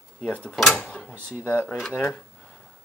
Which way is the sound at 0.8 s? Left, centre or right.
Centre.